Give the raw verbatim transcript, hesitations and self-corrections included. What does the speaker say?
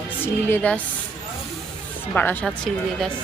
Sreeleathers, Barasat Sreeleathers.